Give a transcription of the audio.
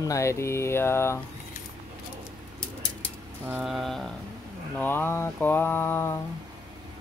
Này thì nó có.